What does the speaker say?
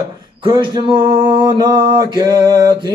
Kuştim û naketî.